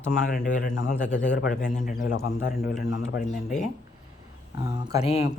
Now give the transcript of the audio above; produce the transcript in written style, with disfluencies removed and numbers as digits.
మొత్తం మనకి 2200 దగ్గర దగ్గర పడిపోయిందండి. 2100, 2200 పడిందండి. కానీ.